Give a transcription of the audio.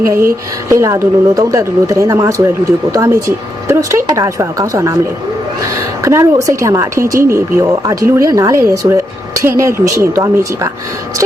ငံရေးလေ့လာသူလိုလိုသုံးသပ်သူလိုသတင်းသမားဆိုတဲ့လူတွေကိုသွားမေးကြည့်။သူတို့ state actor ဆိုတာကိုကောင်းစွာနားမလည်ခင်ဗျားတို့စိတ်ထဲမှာအထင်ကြီးနေပြီးတော့အာဒီလူတွေကနားလည်တယ်ဆိုတော့ထင်တဲ့လူရှိရင်သွားမေးကြည့်ပါ။